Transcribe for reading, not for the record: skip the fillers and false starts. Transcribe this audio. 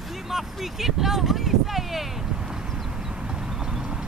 My free kick now, what are you saying?